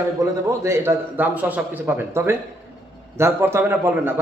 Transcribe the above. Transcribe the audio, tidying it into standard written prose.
আমি বলে দেবো যে এটা দাম সহ সব কিছু পাবেন। তবে যার পড়তে হবে না বলবেন না।